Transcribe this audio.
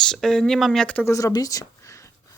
Nie mam jak tego zrobić.